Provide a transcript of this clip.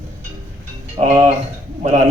मला.